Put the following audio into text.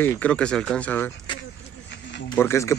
Creo que se alcanza a ver. Porque es que